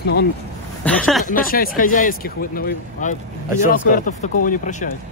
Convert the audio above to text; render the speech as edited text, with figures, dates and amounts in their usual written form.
Но он на часть хозяйских, а генерал Куертов такого не прощает.